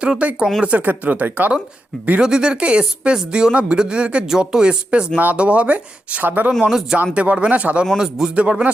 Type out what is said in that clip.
তাই, কংগ্রেসের ক্ষেত্রেও তাই। কারণ বিরোধীদেরকে স্পেস দিও না, বিরোধীদেরকে যত স্পেস না দেওয়া হবে সাধারণ মানুষ জানতে পারবে না, সাধারণ মানুষ বুঝতে পারবে না।